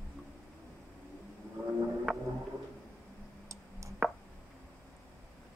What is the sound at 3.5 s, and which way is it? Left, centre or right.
Clicking, right.